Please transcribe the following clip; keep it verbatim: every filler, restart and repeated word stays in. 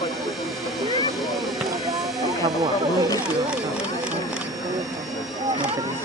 Кого?